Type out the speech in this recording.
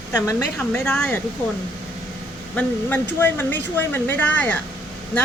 แต่มันไม่ทำไม่ได้อะทุกคน มันช่วยมันไม่ช่วยมันไม่ได้อะนะ